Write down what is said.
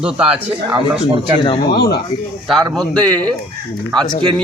আছে, আমরা সরকার, তার মধ্যে আজকে।